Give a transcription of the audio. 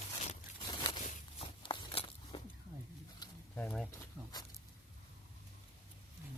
ใช่ไหม ครับ